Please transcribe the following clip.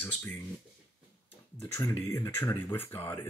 Being the Trinity, in the Trinity with God.